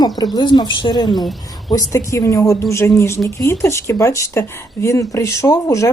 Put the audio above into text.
Приблизно в ширину. Ось такі в нього дуже ніжні квіточки, бачите, він прийшов уже.